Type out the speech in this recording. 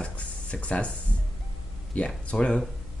Success? Yeah, sort of.